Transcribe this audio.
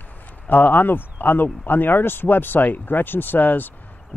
On the artist's website, Gretchen says